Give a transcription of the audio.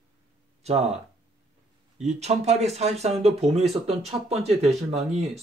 자, 이 1844년도 봄에 있었던 첫 번째 대실망이